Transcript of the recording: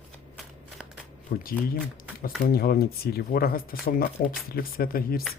Події. Основні головні цілі ворога стосовно обстрілів Святогірська.